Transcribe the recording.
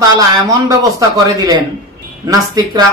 তাআলা এমন ব্যবস্থা করে দিলেন, নাস্তিকরা